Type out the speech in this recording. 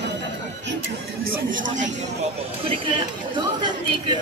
変化を楽しむ人がいる。これからどうなっていく。